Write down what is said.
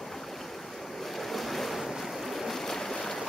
(no speech)